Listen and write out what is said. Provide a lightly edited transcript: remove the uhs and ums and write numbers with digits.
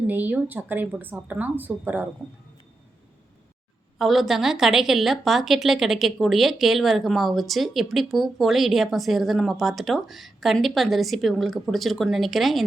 நெய்யும் சர்க்கரையும் போட்டு சாப்பிட்டோன்னா சூப்பராக இருக்கும். அவ்வளோதாங்க. கடைகளில் பாக்கெட்டில் கிடைக்கக்கூடிய கேழ்வரகு மாவு வச்சு எப்படி பூ போல் இடியாப்பம் செய்கிறதுன்னு நம்ம பார்த்துட்டோம். கண்டிப்பாக அந்த ரெசிபி உங்களுக்கு பிடிச்சிருக்குன்னு நினைக்கிறேன்.